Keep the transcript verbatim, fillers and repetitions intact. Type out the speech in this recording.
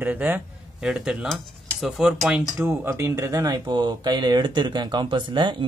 எடுத்துடலாம். So four point two அப்படின்றத நான் இப்போது கையில் எடுத்திருக்கேன் காம்பஸில்.